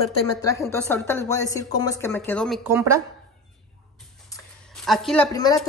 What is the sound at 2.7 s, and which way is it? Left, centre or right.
Speech, centre.